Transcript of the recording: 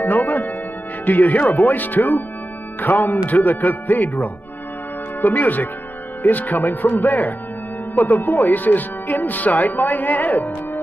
Nova? Do you hear a voice too? Come to the cathedral. The music is coming from there, but the voice is inside my head.